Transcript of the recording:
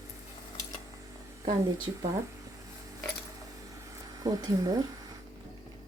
कांद्याची पात, कोथिंबीर.